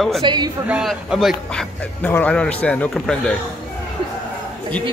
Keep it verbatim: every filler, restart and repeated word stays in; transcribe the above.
Say you forgot. I'm like, no, I don't understand. No comprende. You,